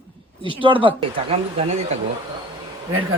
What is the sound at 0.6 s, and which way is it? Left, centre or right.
Speech, centre.